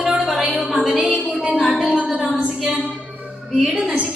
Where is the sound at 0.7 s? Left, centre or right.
Centre.